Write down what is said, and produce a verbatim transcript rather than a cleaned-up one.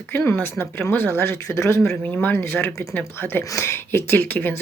Він у нас напряму залежить від розміру мінімальної заробітної плати. Як тільки він